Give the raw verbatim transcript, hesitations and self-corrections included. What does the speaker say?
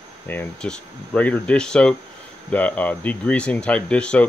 And just regular dish soap, the uh, degreasing type dish soap.